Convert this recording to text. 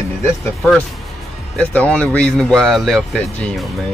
That's the only reason why I left that gym, man.